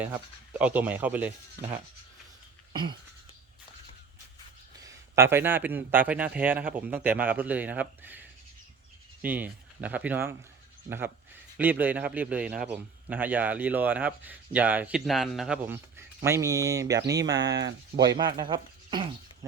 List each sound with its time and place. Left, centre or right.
0.6 s speech: centre
4.8 s speech: centre
9.2 s speech: centre
17.4 s speech: right
18.0 s speech: centre